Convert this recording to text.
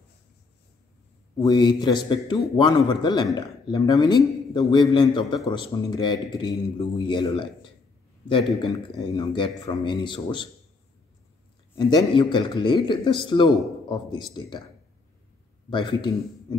with respect to 1 over the lambda. Lambda meaning the wavelength of the corresponding red, green, blue, yellow light that you can get from any source. And then you calculate the slope of this data by fitting.